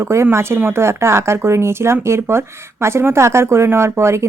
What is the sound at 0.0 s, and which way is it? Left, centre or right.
Speech, right.